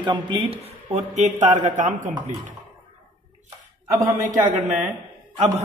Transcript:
Complete और एक तार का काम कंप्लीट। अब हमें क्या करना है, अब।